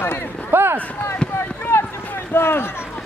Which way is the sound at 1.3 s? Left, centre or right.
Left.